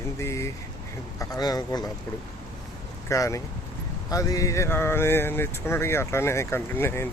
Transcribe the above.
ఏంది బాగా అనుకున్నా అప్పుడు. కానీ అది నేర్చుకున్నాడు, అట్లానే కంటిన్యూ అయింది.